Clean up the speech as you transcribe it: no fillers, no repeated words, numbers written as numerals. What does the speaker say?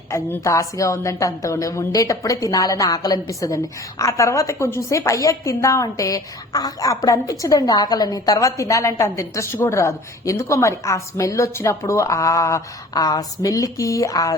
ఎంత ఆశగా ఉందంటే అంత ఉండేటప్పుడే తినాలని ఆకలి అనిపిస్తుందండి. ఆ తర్వాత కొంచెం సేపు అయ్యాక తిందామంటే అప్పుడు అనిపించదండి ఆకలని. తర్వాత తినాలంటే అంత ఇంట్రెస్ట్ కూడా రాదు. ఎందుకో మరి ఆ స్మెల్ వచ్చినప్పుడు ఆ స్మెల్కి.